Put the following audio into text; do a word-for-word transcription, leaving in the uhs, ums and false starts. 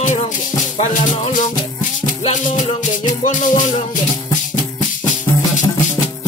Longe, pala no longe, la no longe, nyumbo no longe.